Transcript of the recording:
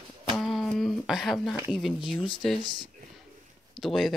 I have not even used this the way that